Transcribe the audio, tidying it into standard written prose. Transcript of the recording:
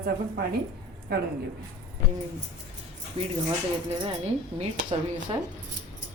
आपण पाणी काढून घेऊ. आणि मी पीठ गव्हाचं घेतलेलं आहे आणि मीठ चवीनुसार.